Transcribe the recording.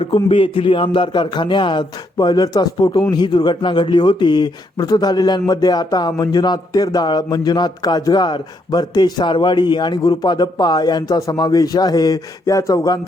कुंभी येथील इनामदार कारखान्यात बॉयलरचा स्फोट होऊन ही दुर्घटना घडली होती. मृत झालेल्यांमध्ये आता मंजुनाथ तेरदाळ, मंजुनाथ काजगार, भरतेश सारवाडी आणि गुरुपादप्पा यांचा समावेश आहे. या चौघांचा.